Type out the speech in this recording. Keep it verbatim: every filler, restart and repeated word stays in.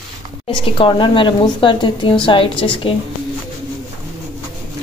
इसके कॉर्नर मैं रिमूव कर देती हूँ साइड्स इसके।